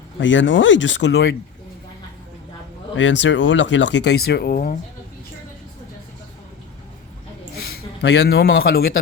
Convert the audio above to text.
Ayan, oy, Diyos ko Lord. Ayan, sir, oh, laki-laki kay sir, oh. Ayan, oh, mga kalugit.